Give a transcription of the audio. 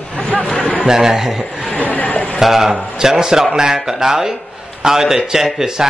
ហ្នឹងហើយ។ អញ្ចឹងស្រុកណាក៏ដោយ ឲ្យតែចេះភាសា។